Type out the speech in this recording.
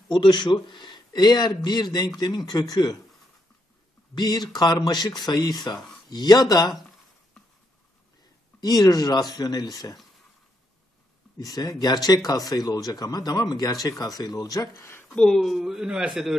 O da şu. Eğer bir denklemin kökü bir karmaşık sayıysa ya da irrasyonel ise gerçek katsayılı olacak ama, tamam mı? Gerçek katsayılı olacak. Bu üniversitede